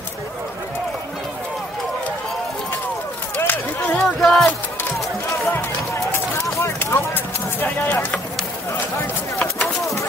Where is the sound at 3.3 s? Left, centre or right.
Left.